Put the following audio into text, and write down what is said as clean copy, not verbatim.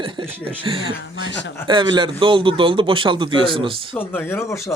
Eşi yaşayınca. Ya maşallah. Evler doldu doldu boşaldı diyorsunuz. Tabii. Ondan gene boşaldı.